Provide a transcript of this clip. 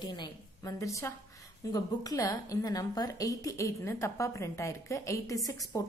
89 வந்துருச்சா? உங்க புக்ல இந்த நம்பர் 88னு தப்பா பிரிண்ட் ஆயிருக்கு. 86 போட்டு.